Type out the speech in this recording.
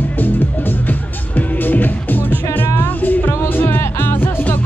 Kučera provozuje a za 100.